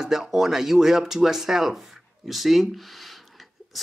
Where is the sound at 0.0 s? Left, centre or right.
Centre.